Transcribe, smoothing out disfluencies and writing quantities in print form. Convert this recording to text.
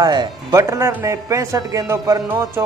है। बटलर ने 65 गेंदों पर 9।